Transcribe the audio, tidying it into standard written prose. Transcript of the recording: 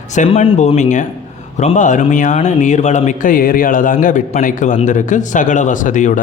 செம்மண் பூமிங்க. ரொம்ப அருமையான நீர்வளமிக்க ஏரியாவில் தாங்க விற்பனைக்கு வந்திருக்கு, சகல வசதியுடன்.